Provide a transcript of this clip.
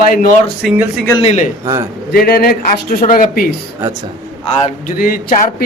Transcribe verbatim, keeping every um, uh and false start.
ভাই নর single single নিলে হ্যাঁ যেটা নেক আটশো টাকা পিস। আচ্ছা। আর যদি চার পিস।